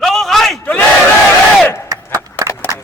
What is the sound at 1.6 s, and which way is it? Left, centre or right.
Battle cry, left.